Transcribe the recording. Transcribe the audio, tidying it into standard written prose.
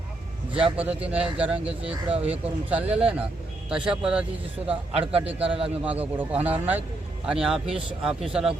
ज्या पद्धतीने हे जरांगेचे इकडं हे करून चाललेलं आहे ना, तशा पद्धतीची सुद्धा आडकाठी करायला आम्ही मागं पुढं पाहणार नाहीत आणि ऑफिसाला.